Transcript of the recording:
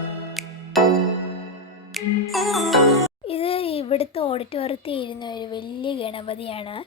ഇത് ഇവിടുത്തെ ഓഡിറ്റോറിയത്തിൽ ഇരുന്ന ഒരു വലിയ ഗണപതിയാണ്.